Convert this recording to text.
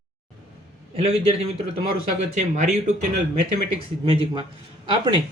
Hello વિદ્યાર્થી મિત્રો, તમારું સ્વાગત છે મારી YouTube channel mathematics મેજિકમાં. આપણે